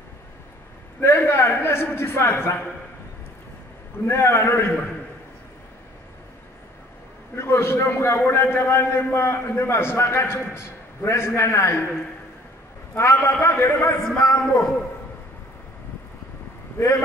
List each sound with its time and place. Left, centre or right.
1.0 s a man's voice: left
4.0 s a man's voice: left
7.3 s a man's voice: left
14.1 s speech: left